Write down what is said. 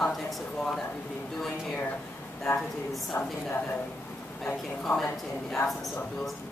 Context of all that we've been doing here, that it is something that I can comment in the absence of those.